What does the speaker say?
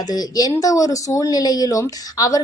எந்த ஒரு சூழ்நிலையிலும்.